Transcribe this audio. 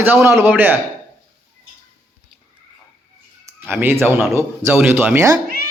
जाऊन आलो बाबड्या, आम्ही जाऊन आलो, जाऊन येतो आम्ही. हा.